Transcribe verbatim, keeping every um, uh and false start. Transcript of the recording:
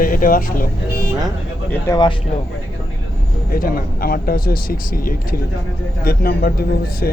এটাও আসলো। হ্যাঁ। এটাও আসলো। এটা না, আমারটা হচ্ছে six eight three. Gate number দেবো হচ্ছে।